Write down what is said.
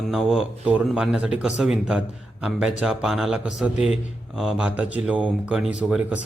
नवं तोरण बांधण्यासाठी कसं विणतात, आंब्याच्या पानाला कसं ते भाताची लोंब, कणीस वगैरे कसं.